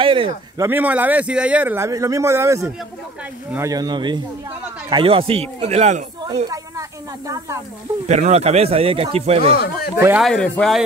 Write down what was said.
Aire. Lo mismo de la Bessie de ayer, lo mismo de la Bessie. No, yo no vi. Cayó así, de lado. Pero no la cabeza, dije que aquí fue, ve. Fue aire, fue aire.